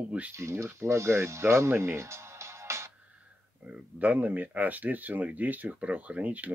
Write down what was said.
Области не располагает данными о следственных действиях правоохранительных.